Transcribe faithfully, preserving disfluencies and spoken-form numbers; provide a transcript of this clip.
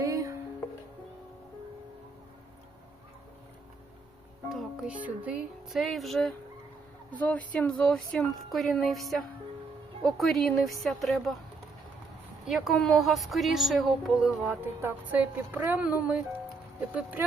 Так, і сюди. Цей вже зовсім зовсім вкорінився, окорінився, треба якомога скоріше його поливати. Так, це епіпремнуми. Епіпремнум.